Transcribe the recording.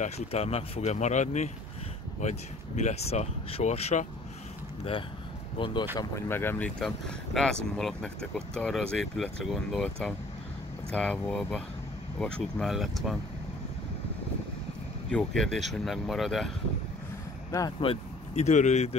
Után meg fog-e maradni, vagy mi lesz a sorsa, de gondoltam, hogy megemlítem. Rázoomolok nektek ott arra az épületre gondoltam, a távolba, a vasút mellett van. Jó kérdés, hogy megmarad-e. De hát majd időről időre.